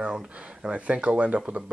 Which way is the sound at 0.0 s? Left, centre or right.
Centre.